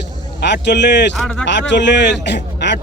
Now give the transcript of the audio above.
48, 48, 8।